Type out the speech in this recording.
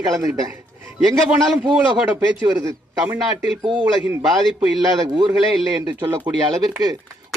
கலந்துக்கிட்டேன். எங்க போனாலும் பூ உலகோட பேச்சு வருது. தமிழ்நாட்டில் பூ உலகின் பாதிப்பு இல்லாத ஊர்களே இல்லை என்று சொல்லக்கூடிய அளவிற்கு.